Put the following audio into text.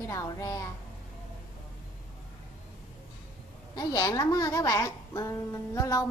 Cái đầu ra nó dạng lắm á các bạn. Mình lâu lâu.